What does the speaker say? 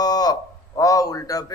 অ উল্টা।